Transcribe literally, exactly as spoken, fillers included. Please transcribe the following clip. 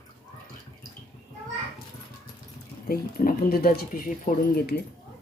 तर ही पण आपण दुधाची पिशवी फोडून घेतली.